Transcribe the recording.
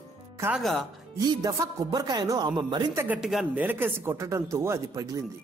కాగా ఈ దఫా కొబ్బరికాయను ఆమె మరింత గట్టిగా నేలకేసి కొట్టడంతో అది పగిలింది.